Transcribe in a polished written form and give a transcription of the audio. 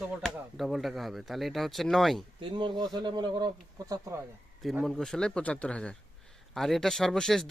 Double টাকা। Double টাকা হবে। তাহলে এটা হচ্ছে 9। 3 মণ গোছ হলে মনে করো 75,000। 3 মণ গোছ হলে 75,000। আর এটা সর্বশেষ।